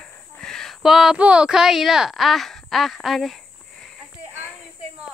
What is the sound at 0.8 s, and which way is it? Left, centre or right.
Speech, centre.